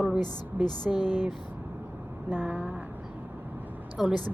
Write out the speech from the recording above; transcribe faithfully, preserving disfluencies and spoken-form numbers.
Always be safe, na always.